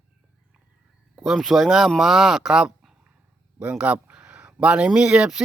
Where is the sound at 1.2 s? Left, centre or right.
Centre.